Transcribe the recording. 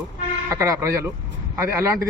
అక్కడ ప్రజలు. అది అలాంటిది.